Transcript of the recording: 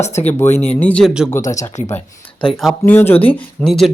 থেকে বই নিয়ে নিজের যোগ্যতায় চাকরি পায়। তাই আপনিও যদি নিজের